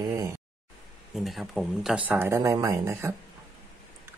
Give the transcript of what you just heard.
นี่นะครับผมจัดสายด้านในใหม่นะครับ